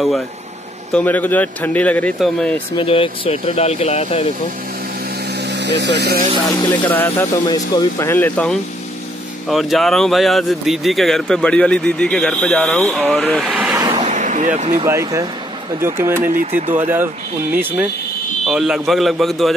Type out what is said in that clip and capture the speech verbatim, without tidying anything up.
हुआ है। तो मेरे को जो है ठंडी लग रही, तो मैं इसमें जो है एक स्वेटर डाल के लाया था। ये देखो ये स्वेटर है, डाल के लेकर आया था, तो मैं इसको अभी पहन लेता हूँ और जा रहा हूँ भाई आज दीदी के घर पे, बड़ी वाली दीदी के घर पे जा रहा हूँ। और ये अपनी बाइक है जो कि मैंने ली थी दो हज़ार उन्नीस में और लगभग लगभग दो हज़ार।